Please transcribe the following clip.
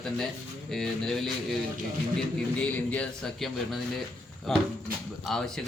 തന്നെ നിലവിൽ ഇന്ത്യയിൽ ഇന്ത്യ സഖ്യം വരുന്നതിന്റെ ആവശ്യകത.